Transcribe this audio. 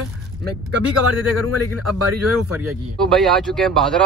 मैं कभी कभार दे दिया करूंगा, लेकिन अब बारी जो है वो फरिया की है। तो भाई आ चुके हैं।